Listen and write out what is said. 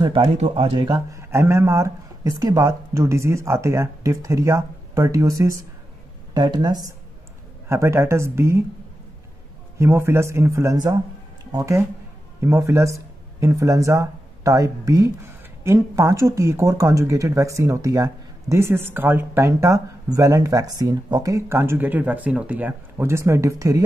पहले तो आ जाएगा MMR, इसके बाद जो डिजीज आते हैं diphtheria, pertussis, tetanus, hepatitis B, Haemophilus influenza, okay, Haemophilus influenza type B, इन पांचों की एक और कॉन्जुगेटेड वैक्सीन होती है। This is called pentavalent vaccine, okay, conjugated vaccine होती है और जिसमें डिप्थीरिया।